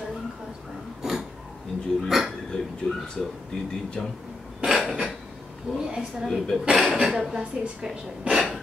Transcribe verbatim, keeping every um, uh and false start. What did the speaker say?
Swelling caused by Injury, he got injured himself. Did, did he jump? You mean external? Very bad. The plastic scratch, right?